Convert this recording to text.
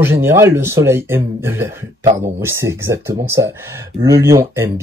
En général, le soleil aime, pardon, c'est exactement ça. Le lion aime